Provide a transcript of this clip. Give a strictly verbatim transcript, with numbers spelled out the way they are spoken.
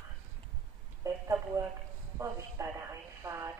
Westerburg, Vorsicht bei der Einfahrt.